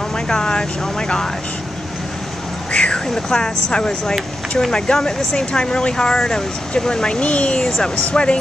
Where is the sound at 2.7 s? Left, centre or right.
Left.